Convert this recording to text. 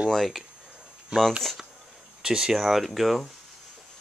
Like month to see how it go.